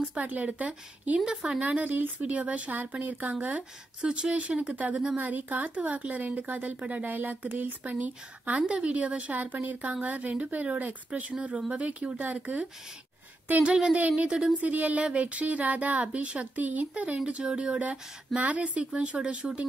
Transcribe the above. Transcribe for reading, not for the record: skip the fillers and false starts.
ஸ்பாட்ல எடுத்த இந்த ஃபன்னான ரீல்ஸ் வீடியோவை ஷேர் பண்ணியிருக்காங்க. சுச்சுவேஷனுக்கு தகுந்த மாதிரி காத்து வாக்குல ரெண்டு காதல் பட டைலாக் ரீல்ஸ் பண்ணி அந்த வீடியோவை ஷேர் பண்ணியிருக்காங்க. ரெண்டு பேரோட எக்ஸ்பிரஷனும் ரொம்பவே கியூட்டா இருக்கு. தென்றல் வந்து என்னை தொடும் சீரியல்ல வெற்றி, ராதா, அபி, சக்தி இந்த ரெண்டு ஜோடியோட மேரேஜ் சீக்வன்ஸோட ஷூட்டிங்.